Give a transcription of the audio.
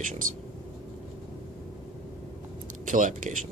Kill applications.